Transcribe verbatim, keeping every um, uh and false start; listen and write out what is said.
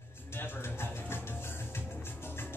Never had any concerns.